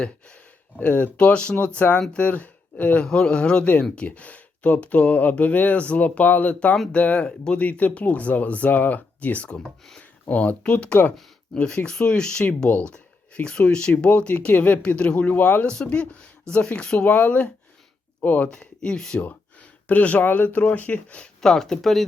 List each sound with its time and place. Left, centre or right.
0.8 s speech: left
1.1 s speech: left
3.0 s speech: centre
7.3 s speech: centre
7.6 s speech: left
12.7 s speech: left
13.3 s speech: left
18.4 s speech: centre
19.2 s speech: left
21.4 s speech: centre